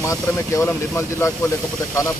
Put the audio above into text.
మాత్రమే కేవలం నిర్మల్ జిల్లాకు లేకపోతే ఖానా.